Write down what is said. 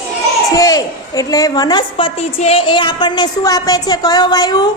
છે. એટલે વનસ્પતિ છે એ આપણને શું આપે છે? કયો વાયુ?